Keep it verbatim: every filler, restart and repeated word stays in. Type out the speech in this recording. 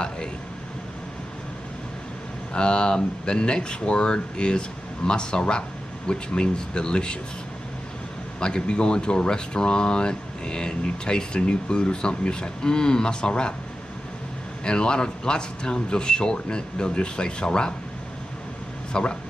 A. Um, the next word is masarap, which means delicious. Like if you go into a restaurant and you taste a new food or something, you say, mmm, masarap. And a lot of lots of times they'll shorten it. They'll just say sarap, sarap.